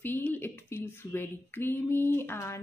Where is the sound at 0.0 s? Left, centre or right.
Left.